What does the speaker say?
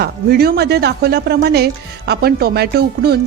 व्हिडिओमध्ये दाखवल्याप्रमाणे आपण टोमॅटो उकडून.